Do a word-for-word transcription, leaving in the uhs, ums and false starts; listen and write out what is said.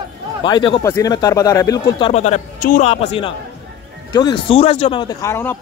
भाई देखो पसीने में तरबतर है, बिल्कुल तरबतर है, चूरा पसीना, क्योंकि सूरज जो मैं दिखा रहा हूँ ना।